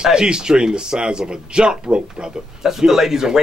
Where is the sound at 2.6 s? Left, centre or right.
Centre.